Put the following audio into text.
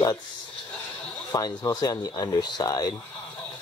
That's fine. It's mostly on the underside.